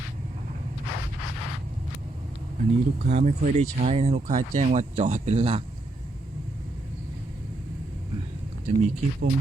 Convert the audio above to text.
อันนี้ลูกค้าไม่ค่อยได้ใช้นะ ลูกค้าแจ้งว่าจอดเป็นหลัก ก็จะมีขี้ฟง